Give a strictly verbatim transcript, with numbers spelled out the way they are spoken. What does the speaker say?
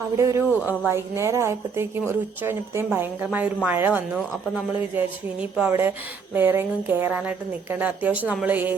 അവിടെ ഒരു വൈകുന്നേരം ആയപ്പോഴത്തേക്കും, ഒരു ഉച്ച കഴിഞ്ഞപ്പോഴത്തേക്കും ഭയങ്കരമായ ഒരു മഴ വന്നു. അപ്പോൾ നമ്മൾ വിചാരിച്ചു ഇനിയിപ്പോൾ അവിടെ വേറെ എങ്ങും കയറാനായിട്ട് നിൽക്കേണ്ട, അത്യാവശ്യം നമ്മൾ.